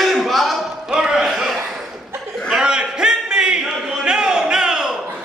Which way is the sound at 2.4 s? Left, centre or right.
Centre.